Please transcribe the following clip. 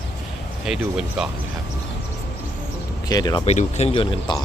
ให้ดูกันก่อนนะครับ โอเค เดี๋ยวเราไปดูเครื่องยนต์กันต่อ